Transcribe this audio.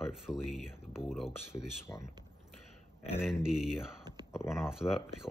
Hopefully the Bulldogs for this one. And then the one after that, we've got